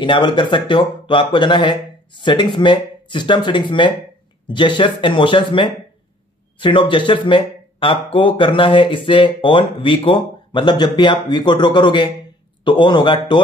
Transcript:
Enable कर सकते हो। तो आपको जाना है सेटिंग्स में, सिस्टम सेटिंग्स में, gestures and motions में, screen of gestures में आपको करना है इसे ऑन we को, मतलब जब भी आप वी को ड्रॉ करोगे तो ऑन होगा।